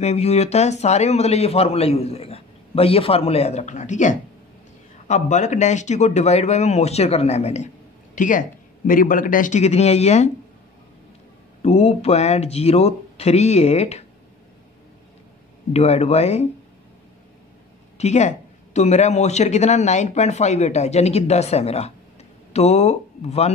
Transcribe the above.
में भी यूज होता है, सारे में मतलब ये फार्मूला यूज होएगा भाई, ये फार्मूला याद रखना, ठीक है। अब बल्क डेंसिटी को डिवाइड बाय में मॉइस्चर करना है मैंने, ठीक है। मेरी बल्क डेंसिटी कितनी आई है, 2.038 डिवाइड बाय, ठीक है, तो मेरा मॉइस्चर कितना 9.58 है, यानी कि 10 है मेरा, तो 1।